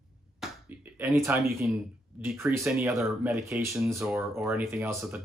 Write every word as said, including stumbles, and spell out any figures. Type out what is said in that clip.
Anytime you can decrease any other medications or, or anything else that the